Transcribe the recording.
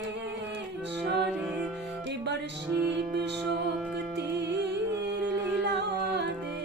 এবার শিব শক্তির লীলা।